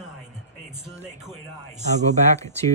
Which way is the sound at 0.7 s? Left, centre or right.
Centre.